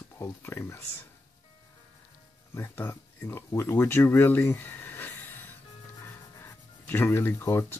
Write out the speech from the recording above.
World famous. And I thought, you know, would you really go